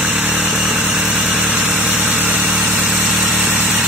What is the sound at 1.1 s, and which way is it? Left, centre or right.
Vehicle, right.